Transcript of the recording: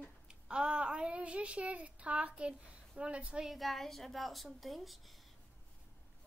I was just here to talk and want to tell you guys about some things.